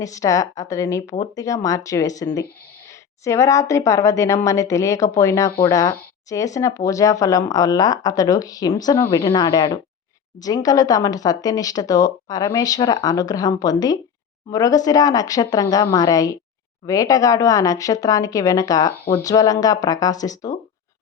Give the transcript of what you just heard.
నిష్ఠ అతడిని పూర్తిగా మార్చివేసింది. శివరాత్రి పర్వదినం అని తెలియకపోయినా కూడా చేసిన పూజాఫలం వల్ల అతడు హింసను విడనాడాడు. జింకలు తమ సత్యనిష్టతో పరమేశ్వర అనుగ్రహం పొంది మృగశిర నక్షత్రంగా మారాయి. వేటగాడు ఆ నక్షత్రానికి వెనుక ఉజ్వలంగా ప్రకాశిస్తూ.